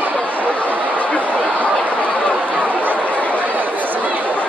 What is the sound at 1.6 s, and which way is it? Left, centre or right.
Chatter, left.